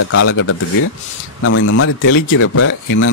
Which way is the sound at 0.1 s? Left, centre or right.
Left.